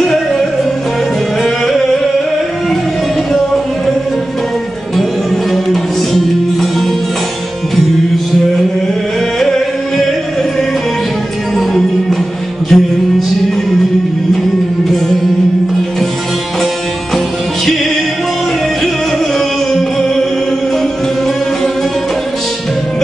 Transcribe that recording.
Mevlam versin güzellerin gencinden. Kim ayrılmış?